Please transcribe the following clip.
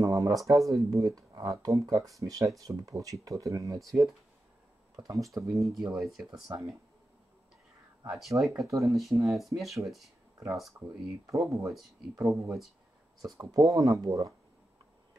Вам рассказывать будет о том, как смешать, чтобы получить тот или иной цвет, потому что вы не делаете это сами. А человек, который начинает смешивать краску и пробовать со скупого набора,